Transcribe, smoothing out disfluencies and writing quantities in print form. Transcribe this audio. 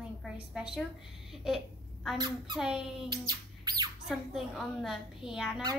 Very special. I'm playing something on the piano.